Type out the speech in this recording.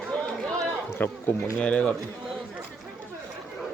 ครับ กุ้มบักใหญ่เลยครับ